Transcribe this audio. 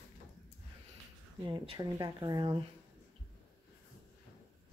And turning back around.